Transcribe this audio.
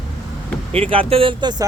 వీడికి అత్తే తెలుస్తుంది సార్.